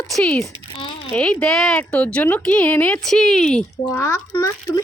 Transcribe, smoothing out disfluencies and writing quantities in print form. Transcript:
করছিস? এই দেখ, তোর জন্য কি এনেছি। মা, তুমি।